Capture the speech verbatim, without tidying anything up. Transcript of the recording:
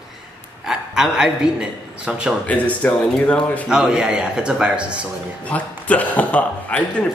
I, I, I've beaten it, so I'm chilling. Is it still in you though? If you Oh yeah, yeah. If it's a virus, it's still in you. What the? I didn't.